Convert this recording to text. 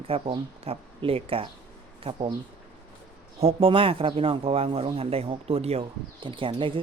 ครับผมครับเลขกะครับผม 6บ่มาครับพี่น้องเพราะว่างวดว่างหันได้6ตัวเดียวแขนๆเลยคือ